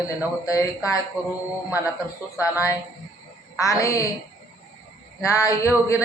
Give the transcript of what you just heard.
होतंय, काय करू, मला तर सुसा नाही. आणि ह्या योगीनं.